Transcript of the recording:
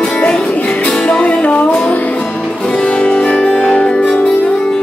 Baby, don't you know?